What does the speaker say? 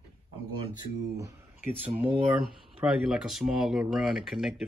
I'm going to get some more, probably like a small little run and connect it.